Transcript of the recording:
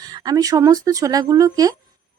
আমি সমস্ত ছোলাগুলোকে